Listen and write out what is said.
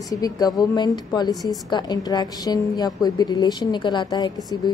किसी भी government policies का इंटरेक्शन या कोई भी रिलेशन निकल आता है किसी भी।